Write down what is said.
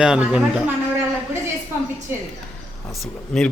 అనుకుంటా. మనవరాళ్ళకు కూడా చేసి పంపించేది. అసలు మీరు.